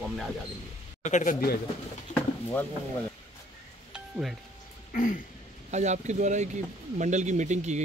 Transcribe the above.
हमने आज़ादी ली। कट कर दिया। मोबाइल। राइट। आज आपके द्वारा एक मंडल की मीटिंग की गई।